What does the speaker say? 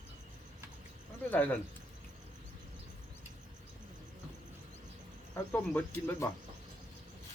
มันเป็นไรนั่น เอาต้มเบิดกินเบิดบ่